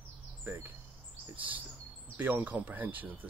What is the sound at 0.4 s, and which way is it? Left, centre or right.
Speech, right.